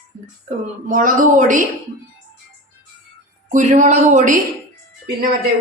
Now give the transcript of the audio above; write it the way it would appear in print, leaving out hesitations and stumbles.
മുളക് പൊടി, കുരുമുളക് പൊടി, പിന്നെ മറ്റേ.